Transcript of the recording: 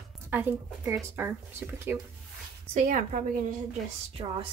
I think ferrets are super cute. So yeah, I'm probably gonna just draw